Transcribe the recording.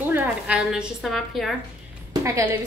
Là, elle en a justement pris un. Quand elle a vu.